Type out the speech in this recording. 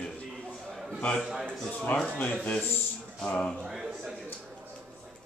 But it's largely this.